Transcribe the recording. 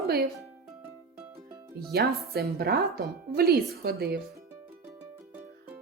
Робив. Я з цим братом в ліс ходив.